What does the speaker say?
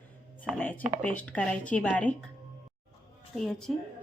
चला, याची पेस्ट करायची बारीक. तर याची.